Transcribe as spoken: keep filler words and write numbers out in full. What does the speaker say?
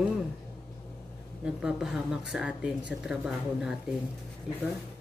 Nagpapahamak sa atin sa trabaho natin, di ba?